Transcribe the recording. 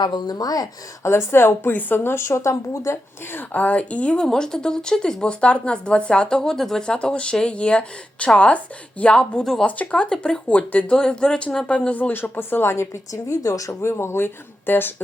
Правил немає, але все описано, що там буде. І ви можете долучитись, бо старт у нас 20-го, до 20-го ще є час. Я буду вас чекати, приходьте. До речі, напевно, залишу посилання під цим відео, щоб ви могли теж.